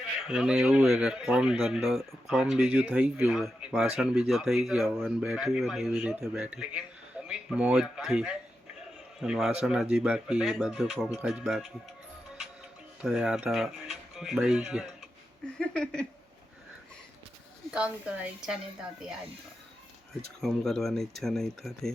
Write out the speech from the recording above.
એને એવું હોય કે કોમ ધંધો કોમ બીજું થઈ ગયું હોય, વાસણ બીજા થઈ ગયા હોય અને બેઠી હોય ને એવી રીતે બેઠી મોજથી. અને વાસણ હજી બાકી, એ બધું કામકાજ બાકી, તો એ આ તો બઈ ગયા. કામ કરવાની ઈચ્છા નહીં થતી આજ. આજ કામ કરવાની ઈચ્છા નહીં થતી.